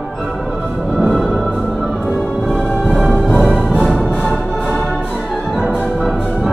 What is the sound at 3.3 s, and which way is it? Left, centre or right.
Music, centre.